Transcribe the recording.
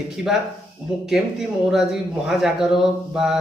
ଦେଖିବା ମୁଁ କେମିତି ମୋର ଆଜି ମହାଜାଗର ବା।